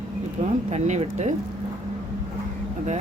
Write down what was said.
இப்போ தண்ணி விட்டு அதை